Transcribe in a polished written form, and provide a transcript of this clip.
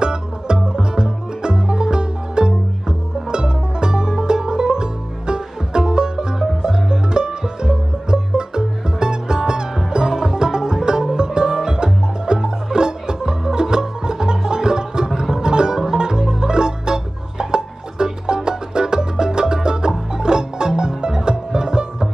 (no speech)